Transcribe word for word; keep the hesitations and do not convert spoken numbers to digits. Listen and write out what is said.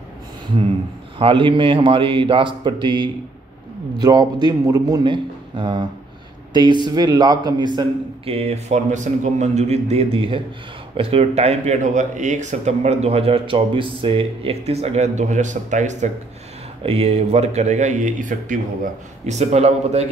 हाल ही में हमारी राष्ट्रपति द्रौपदी मुर्मू ने तेईसवें लॉ कमीशन के फॉर्मेशन को मंजूरी दे दी है। और इसका जो टाइम पीरियड होगा एक सितंबर दो हज़ार चौबीस से इकतीस अगस्त दो हज़ार सत्ताईस तक ये वर्क करेगा, ये इफेक्टिव होगा। इससे पहले आपको पता है कि।